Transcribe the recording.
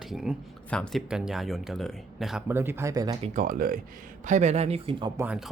ถึง 30 กันยายนกันเลยนะครับ มาเริ่มที่ไพ่ใบแรกกันก่อนเลย ไพ่ใบแรกนี่ Queen of Wands.